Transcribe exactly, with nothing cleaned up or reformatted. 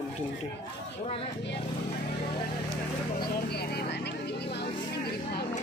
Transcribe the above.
Tung tung.